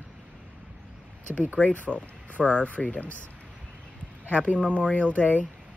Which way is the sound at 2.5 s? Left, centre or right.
Left.